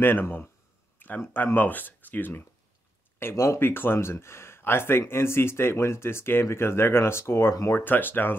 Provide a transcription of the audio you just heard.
Minimum. At most, excuse me. It won't be Clemson. I think NC State wins this game because they're going to score more touchdowns.